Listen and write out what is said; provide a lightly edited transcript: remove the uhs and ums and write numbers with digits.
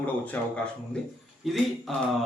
కూడా వచ్చే అవకాశం ఉంది. ఇది.